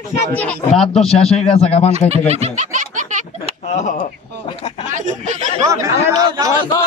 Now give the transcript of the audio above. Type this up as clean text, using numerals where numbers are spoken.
দাঁত তো শেষ হয়ে গেছে পান খাইতে খাইতে।